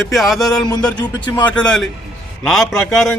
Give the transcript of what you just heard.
చెప్పి ఆధారాలు ముందర చూపించి మాట్లాడాలి. నా ప్రకారం.